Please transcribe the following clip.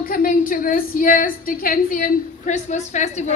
Welcoming to this year's Dickensian Christmas Festival.